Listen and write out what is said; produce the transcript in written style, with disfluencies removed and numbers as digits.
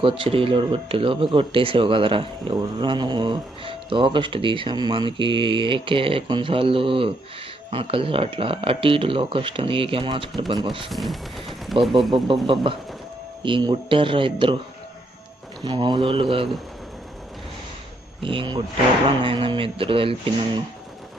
వచ్చి రీలోడ్ కొట్టే లోపు కొట్టేసావు కదరా, ఎవర్రా నువ్వు? లోకస్ట్ తీసాం మనకి ఏకే కొన్నిసార్లు మనకు కలిసి అట్లా అటు ఇటు లోకస్ట్ అని ఏకే మార్చుకుంటే పనికి వస్తుంది. బాబ్బా ఏం కొట్టారా ఇద్దరు, మామూలు వాళ్ళు కాదు. ఏం కొట్టారా నాయన మీ ఇద్దరు కలిపి నన్ను.